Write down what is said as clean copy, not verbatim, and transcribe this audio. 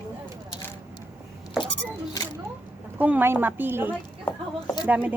Kung may mapili. Dami.